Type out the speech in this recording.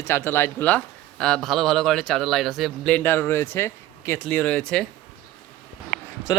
Charger লাইটগুলা ভালো ভালো কোয়ালিটির চার্জার লাইট আছে, ব্লেন্ডার রয়েছে, কেতলি রয়েছে। চলে।